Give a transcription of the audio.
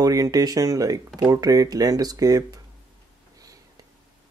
Orientation like portrait, landscape.